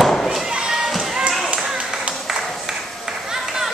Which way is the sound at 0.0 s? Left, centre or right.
Centre.